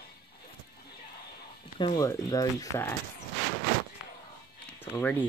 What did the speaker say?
It's gonna work very fast. It's already.